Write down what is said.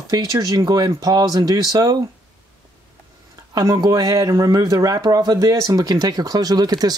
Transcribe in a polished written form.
Features, you can go ahead and pause and do so. I'm going to go ahead and remove the wrapper off of this, and we can take a closer look at this